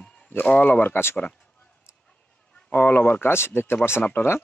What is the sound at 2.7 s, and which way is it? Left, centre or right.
Speech, left.